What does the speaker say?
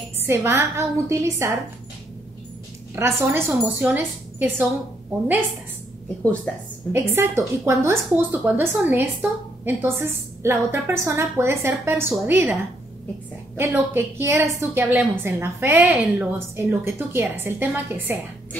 Se va a utilizar razones o emociones que son honestas. Y justas. Exacto. Y cuando es justo, cuando es honesto, entonces la otra persona puede ser persuadida. Exacto. En lo que quieras tú que hablemos, en la fe, en lo que tú quieras, el tema que sea.